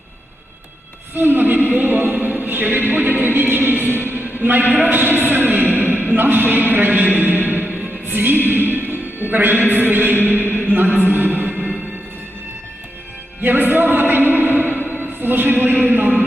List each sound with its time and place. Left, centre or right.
1.1 s speech: right
4.1 s a sound: right
6.1 s speech: right
7.4 s music: right
9.3 s speech: right
11.3 s music: right
13.4 s a sound: right
15.9 s speech: right